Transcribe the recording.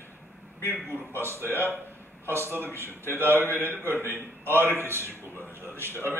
Bir grup hastaya hastalık için tedavi verelim. Örneğin ağrı kesici kullanacağız. İşte.